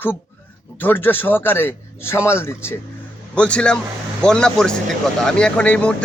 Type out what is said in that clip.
খুব ধৈর্য সহকারে সামাল দিচ্ছে। বলছিলাম বন্যা পরিস্থিতির কথা। আমি এখন এই মুহূর্তে।